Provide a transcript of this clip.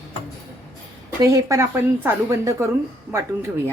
तर हे पण आपण चालू बंद करून वाटून घेऊया.